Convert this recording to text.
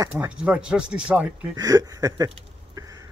My trusty sidekick.